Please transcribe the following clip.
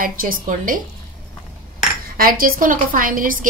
Add చేసుకోండి. Add చేసుకొని ఒక 5 మినిట్స్.